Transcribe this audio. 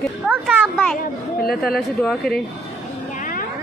अल्लाह ताला से दुआ करें।